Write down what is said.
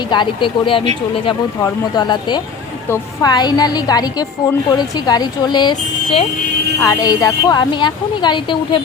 গাড়িতে করে আমি চলে যাব ধর্মতলাতে। তো ফাইনালি গাড়িকে ফোন করেছি, গাড়ি চলে এসছে। আর এই দেখো আমি এখনই গাড়িতে উঠে।